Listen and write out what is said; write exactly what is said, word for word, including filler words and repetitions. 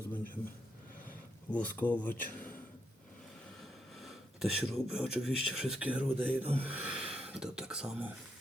Będziemy woskować te śruby. Oczywiście wszystkie rude idą. To tak samo.